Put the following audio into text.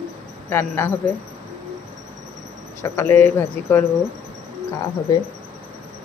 রান্না হবে। সকালে ভাজি করব, খাওয়া হবে।